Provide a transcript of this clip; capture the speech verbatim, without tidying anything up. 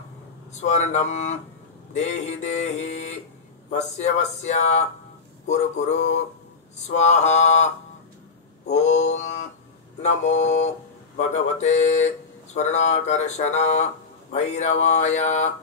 స్వర్ణం దేహి దేహి వస్య వస్య కురు కురు స్వాహా. ఓం నమో భగవతే స్వర్ణాకర్షణ భైరవాయ.